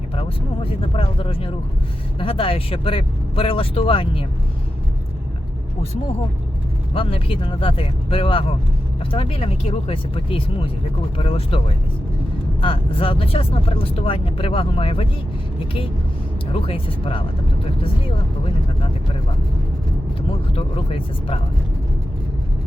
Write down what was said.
Праву смугу згідно правил дорожнього руху. Нагадаю, що при перелаштуванні у смугу вам необхідно надати перевагу автомобілям, які рухаються по тій смузі, в яку ви перелаштовуєтесь. А за одночасного перелаштування перевагу має водій, який рухається справа. Тобто той, хто зліва, повинен надати перевагу тому, хто рухається справа.